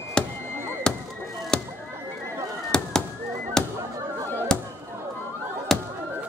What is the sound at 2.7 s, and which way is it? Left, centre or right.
Fireworks, centre.